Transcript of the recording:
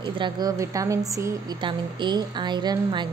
ಇದ್ರಾಗ vitamin C, vitamin A, iron,